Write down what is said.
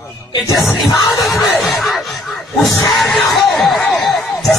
कि जिस इबादत में हुसैन ना हो, जिस।